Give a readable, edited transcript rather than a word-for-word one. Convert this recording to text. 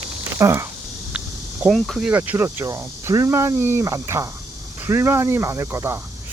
공 크기가 줄었죠. 불만이 많다. 불만이 많을 거다.